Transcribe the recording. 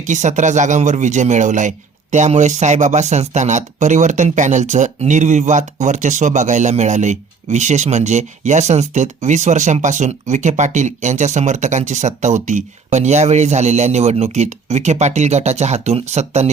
17 जागांवर विजय मिळवलाय. त्यामुळे साईबाबा संस्थानात परिवर्तन पॅनलचं निर्विवाद वर्चस्व बघायला मिळालंय. विशेष म्हणजे या संस्थेत 20 वर्षांपासून विखे पाटील यांच्या समर्थकांची सत्ता होती, पण यावेळी झालेल्या निवडणुकीत विखे पाटील गटाच्या हातून सत्ता.